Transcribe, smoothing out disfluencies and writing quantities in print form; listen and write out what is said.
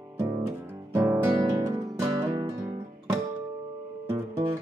(no speech)